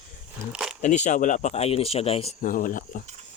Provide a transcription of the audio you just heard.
Kani siya wala pa kaayo ni siya, guys. Na wala pa.